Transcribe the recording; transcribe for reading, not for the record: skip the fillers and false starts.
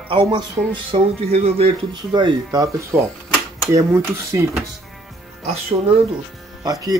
Há uma solução de resolver tudo isso daí, tá, pessoal? E é muito simples. Acionando aqui.